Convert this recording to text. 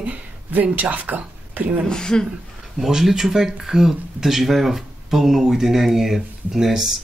Венчавка, примерно. Може ли човек да живее в пълно уединение днес?